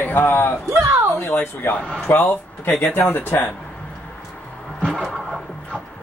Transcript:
No! How many likes we got? 12? Okay, get down to 10.